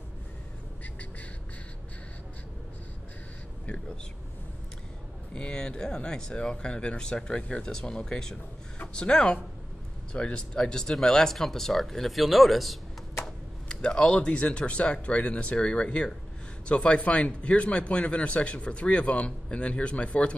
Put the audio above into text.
Here it goes. And yeah, nice. They all kind of intersect right here at this one location. So now, I just did my last compass arc. And if you'll notice that all of these intersect right in this area right here. So if I find, here's my point of intersection for three of them, and then here's my fourth